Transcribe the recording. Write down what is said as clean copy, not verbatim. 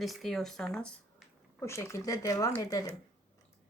İstiyorsanız bu şekilde devam edelim.